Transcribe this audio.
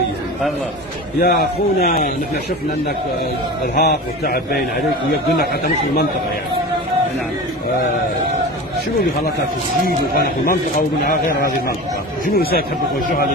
الله. يا أخونا، نحن شفنا انك إرهاق وتعب باين عليك، ويبدو انك حتى مش من المنطقة يعني. نعم. شنو اللي خلاك تجي وكان في المنطقة ومن غير هذه المنطقة؟ شنو الرسالة تحب توجهها؟